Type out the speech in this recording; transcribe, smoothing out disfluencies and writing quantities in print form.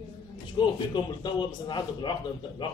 شكون فيكم توا مثلا عندك العقدة؟